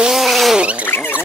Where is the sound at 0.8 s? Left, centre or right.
Left.